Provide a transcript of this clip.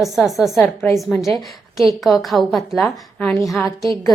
असं सरप्राईज म्हणजे केक खाऊ घातला आणि हा केक.